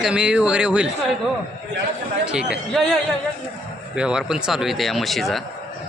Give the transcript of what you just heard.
कमी वगैरे होईल. ठीक आहे. व्यवहार पण चालू आहे इथे या म्हशीचा.